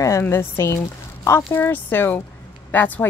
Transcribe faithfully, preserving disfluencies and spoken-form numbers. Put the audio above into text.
And the same author, so that's why.